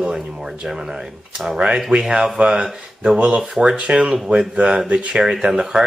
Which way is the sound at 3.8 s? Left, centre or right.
Right.